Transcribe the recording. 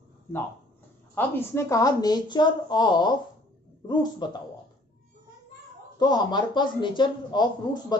Now अब इसने कहा nature of roots बताओ आप, तो हमारे पास nature of roots.